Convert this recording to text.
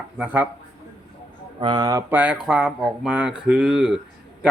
นะครับ แปลความออกมาคือ